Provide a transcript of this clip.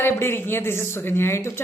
எப்படி இருக்கீங்க? This is Sukanya YouTube.